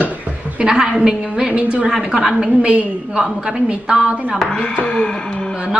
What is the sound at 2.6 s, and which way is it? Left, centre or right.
Speech, right.